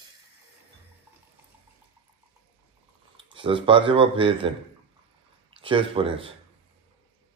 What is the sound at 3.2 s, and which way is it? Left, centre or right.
Speech, centre.